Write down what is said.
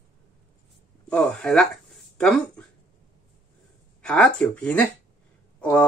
哦，係啦，咁下一條片呢，我。